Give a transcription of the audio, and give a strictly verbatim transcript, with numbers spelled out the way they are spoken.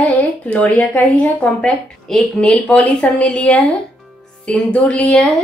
एक लोरिया का ही है कॉम्पैक्ट, एक नेल पॉलिश हमने लिया है, सिंदूर लिया है।